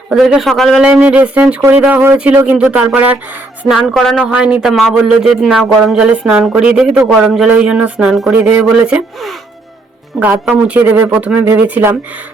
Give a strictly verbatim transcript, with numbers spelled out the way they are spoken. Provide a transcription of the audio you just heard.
ওদেরকে সকালবেলা এমনি ড্রেস চেঞ্জ করে দেওয়া হয়েছিল, কিন্তু তারপর আর স্নান করানো হয়নি। তা মা বললো যে না, গরম জলে স্নান করিয়ে দেবে, তো গরম জলে ওই জন্য স্নান করিয়ে দেবে বলেছে, গা হাত পা মুছিয়ে দেবে প্রথমে ভেবেছিলাম।